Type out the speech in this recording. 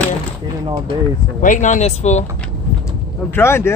Skating all day, so. Waiting on this fool. I'm trying to.